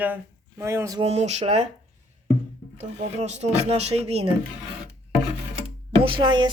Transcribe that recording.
Mają złą muszlę, to po prostu z naszej winy. Muszla jest.